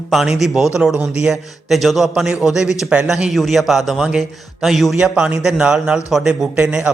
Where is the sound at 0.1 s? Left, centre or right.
Centre.